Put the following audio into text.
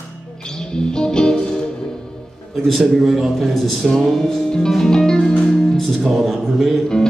Like I said, we write all kinds of songs. This is called I'm Her Man.